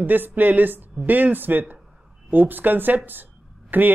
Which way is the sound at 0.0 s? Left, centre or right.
Right.